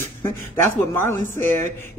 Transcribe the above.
That's what Marlon said.